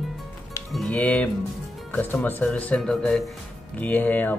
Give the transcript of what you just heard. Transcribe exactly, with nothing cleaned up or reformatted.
ये customer service centre के लिए है।